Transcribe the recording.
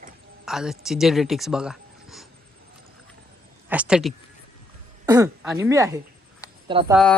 आजची जेनेटिक्स बघा, ॲस्थेटिक. आणि मी आहे. तर आता.